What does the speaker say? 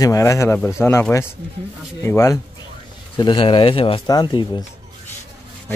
Muchísimas gracias a la persona, pues. Igual, se les agradece bastante y pues.